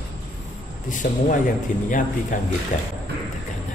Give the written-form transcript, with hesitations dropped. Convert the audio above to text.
Jadi semua yang diniati kangge dagangan.